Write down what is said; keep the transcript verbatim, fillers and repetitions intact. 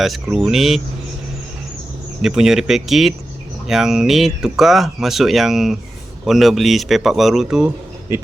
Skru ni dia punya repair kit. Yang ni tukar masuk yang owner beli spare part baru tu.